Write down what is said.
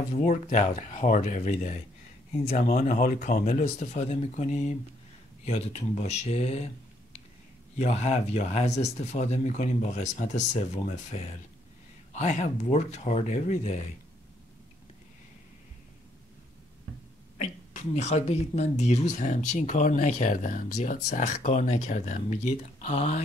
Worked out hard every day. این زمان حال کامل رو استفاده می‌کنیم. یادتون باشه یا have یا has استفاده می‌کنیم با قسمت سوم فعل. I have worked hard every day. می‌خواید بگید من دیروز همچین کار نکردم، زیاد سخت کار نکردم، می‌گید. I.